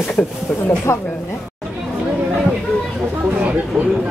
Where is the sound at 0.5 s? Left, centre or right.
Left.